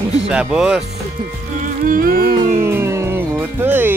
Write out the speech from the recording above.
Sa boss. Butoy.